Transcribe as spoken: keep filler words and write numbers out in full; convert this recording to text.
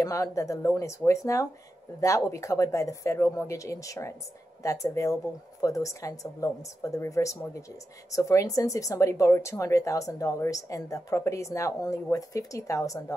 Amount that the loan is worth now, that will be covered by the federal mortgage insurance that's available for those kinds of loans, for the reverse mortgages. So for instance, if somebody borrowed two hundred thousand dollars and the property is now only worth fifty thousand dollars,